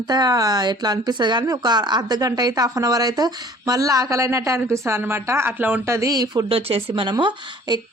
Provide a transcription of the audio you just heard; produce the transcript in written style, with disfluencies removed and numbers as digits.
ఎట్లా అనిపిస్తుంది కానీ ఒక అర్ధ గంట అయితే, half an hour అయితే మళ్ళీ ఆకలి అయినట్టే అనిపిస్తుంది అనమాట. అట్లా ఉంటుంది ఈ ఫుడ్ వచ్చేసి. మనము.